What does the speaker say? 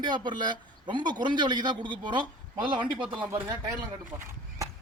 ஆஃபரில் ரொம்ப குறைஞ்ச விலைக்கு தான் கொடுக்க போகிறோம். முதல்ல வண்டி பார்த்துடலாம் பாருங்க. டயர்லாம் கட்டுப்பா.